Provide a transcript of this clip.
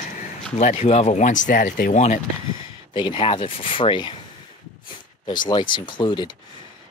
Let whoever wants that, if they want it, they can have it for free. Those lights included.